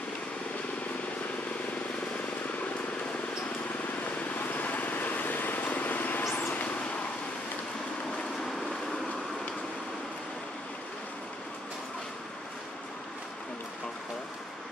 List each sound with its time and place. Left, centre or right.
4.0 s vehicle: left